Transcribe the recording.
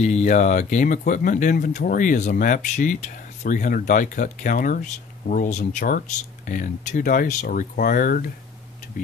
The game equipment inventory is a map sheet, 300 die-cut counters, rules and charts, and 2 dice are required to be